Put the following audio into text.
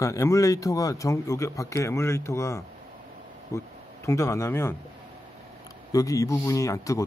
그러니까 에뮬레이터가 여기 밖에 에뮬레이터가 뭐 동작 안 하면 여기 이 부분이 안 뜨거든요.